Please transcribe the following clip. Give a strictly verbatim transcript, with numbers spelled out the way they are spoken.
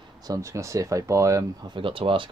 So I'm just gonna see if they buy them. I forgot to ask.